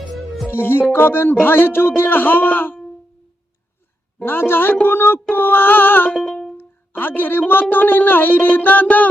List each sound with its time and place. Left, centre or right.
0.5 s a man's voice: left
4.2 s a man's voice: left
6.1 s music: centre
6.6 s speech: left